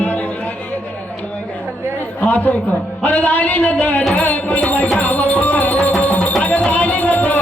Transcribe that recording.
असं आहे का? अरे झाली नजर, अरे झाली नजर.